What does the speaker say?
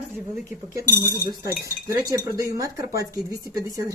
Великий пакет не можу достати. До речі, я продаю мед карпатський 250.